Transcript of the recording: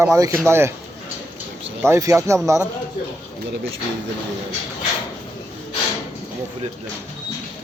Aleyküm dayı. Dayı, fiyatı ne bunların? Bunlara 5750 lira. Ama full etlerli.